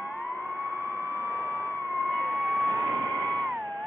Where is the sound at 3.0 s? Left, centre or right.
Left.